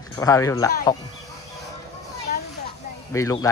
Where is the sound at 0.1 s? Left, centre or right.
Centre.